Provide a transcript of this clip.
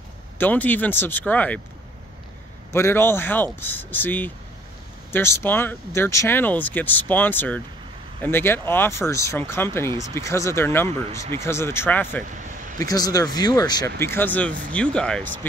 Don't even subscribe. But it all helps. See, their channels get sponsored and they get offers from companies because of their numbers, because of the traffic, because of their viewership, because of you guys.